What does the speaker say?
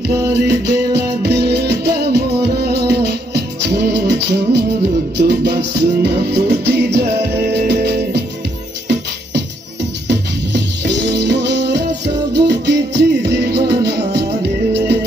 କରିଦେଲା ଦିଲଟା ମୋର, ଛୁଁ ଛୁଁ ଋତୁ ବାସନା ଫୁଟି ଯାଏ। ତୁ ମୋର ସବୁ କିଛି ଜୀବନରେ।